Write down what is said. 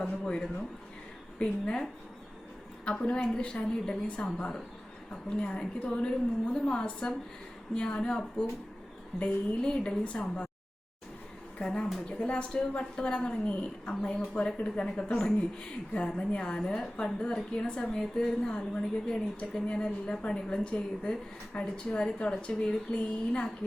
വന്നു പോയിരുന്നു. പിന്നെ അപ്പുവിന് ഭയങ്കര ഇഷ്ടമാണ് ഇഡലിയും സാമ്പാറും. അപ്പം എനിക്ക് തോന്നുന്നു ഒരു 3 മാസം ഞാനും അപ്പുവും ഡെയിലി ഇഡലിയും സാമ്പാറും. കാരണം അമ്മയ്ക്കൊക്കെ ലാസ്റ്റ് വട്ട് വരാൻ തുടങ്ങി, അമ്മായിമ്മപ്പോരൊക്കെ എടുക്കാനൊക്കെ തുടങ്ങി. കാരണം ഞാൻ പണ്ട് വർക്ക് ചെയ്യണ സമയത്ത് ഒരു 4 മണിക്കൊക്കെ എണീറ്റൊക്കെ ഞാൻ എല്ലാ പണികളും ചെയ്ത് അടിച്ചു വാരി തുടച്ച് വീട് ക്ലീനാക്കി.